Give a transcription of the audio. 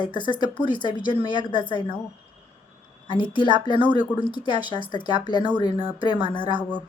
तसंच त्या पुरीचा बी जन्म एकदाच आहे ना हो. आणि तिला आपल्या नवऱ्याकडून किती आशा असतात की आपल्या नवऱ्यानं प्रेमानं राहावं.